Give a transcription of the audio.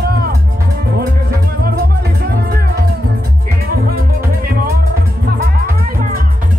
Porque llegó Eduardo Vélez en vivo. Y dibujándote mi amor.